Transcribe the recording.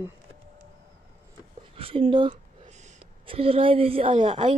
Was steht denn da? Vertreibe sie alle.